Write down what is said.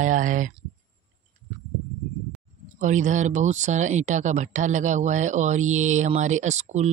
आया है। और इधर बहुत सारा ईटा का भट्ठा लगा हुआ है और ये हमारे स्कूल।